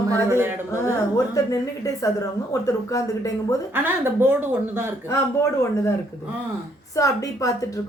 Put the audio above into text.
மாதிரி விளையாடும்போது. ஒருத்தர் நின்றுக்கிட்டே சதுரங்கம், ஒருத்தர் உட்கார்ந்துக்கிட்டேங்கும் போது. ஆனா அந்த போர்டு ஒண்ணுதான் இருக்கு. போர்டு ஒன்று தான் இருக்குது. ஸோ அப்படி பார்த்துட்டு.